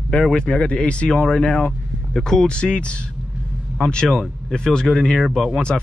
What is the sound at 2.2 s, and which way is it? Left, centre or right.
Speech, centre.